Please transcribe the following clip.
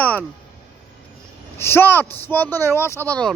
Shot স্পন্দনের অসাধারণ।